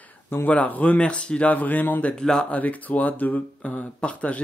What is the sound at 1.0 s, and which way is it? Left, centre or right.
A man's voice, left.